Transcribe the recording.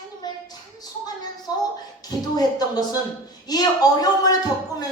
하나님을 찬송하면서 기도했던 것은 이 어려움을 겪으면서.